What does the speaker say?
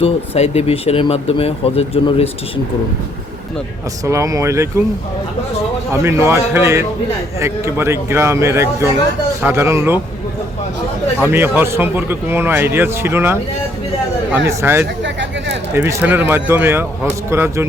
সাইদ এভিয়েশনের মাধ্যমে হজের জন্য রেজিস্ট্রেশন করুন। আসসালামু আলাইকুম। আমি নোয়াখালীর একেবারে গ্রামের একজন সাধারণ লোক। আমি হজ সম্পর্কে কোনো আইডিয়া ছিল না। আমি সাইদ এভিয়েশনের মাধ্যমে হজ করার জন্য।